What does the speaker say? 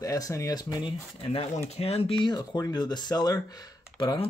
The SNES Mini, and that one can be, according to the seller, but I don't